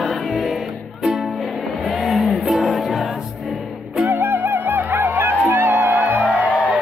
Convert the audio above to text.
Me fallaste.